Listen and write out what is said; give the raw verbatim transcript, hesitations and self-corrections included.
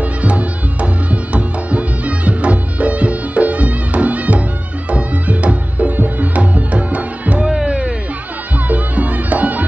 Woi.